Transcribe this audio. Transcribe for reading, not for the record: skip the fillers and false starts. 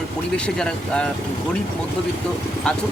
পরিবেশে যারা গরিব মধ্যবিত্ত আছো।